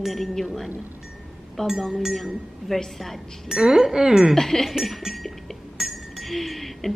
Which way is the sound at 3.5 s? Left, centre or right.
Centre.